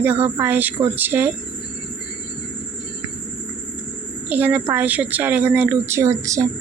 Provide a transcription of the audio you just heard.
দেখো পায়েস করছে, এখানে পায়েস হচ্ছে আর এখানে লুচি হচ্ছে।